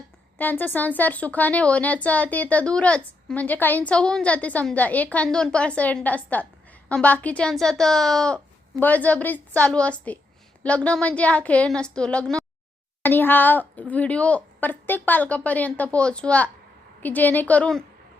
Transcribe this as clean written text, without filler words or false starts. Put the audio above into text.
त्यांचा संसार सुखाने होण्याचा ते तर दूरच, म्हणजे काहींचं होऊन जाते समजा, 1-2% असतात, बाकीच्यांचा तर बळजबरीच चालू असते. लग्न म्हणजे हा खेळ नसतो लग्न. आणि हा व्हिडिओ प्रत्येक पालकापर्यंत पोहोचवा की जेणेकरून.